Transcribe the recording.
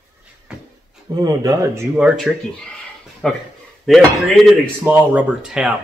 Oh, Dodge, you are tricky. Okay, they have created a small rubber tab.